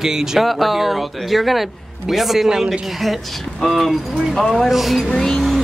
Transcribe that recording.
Gauging. We're here all day. You're going to be sitting on the We have a plane to catch. Oh, I don't need rings.